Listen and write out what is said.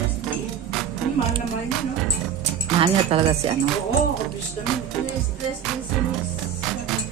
Mahal na mahal niya, no? Mahal niya talaga si ano. Oo, obvious naman. Stress din si Mix.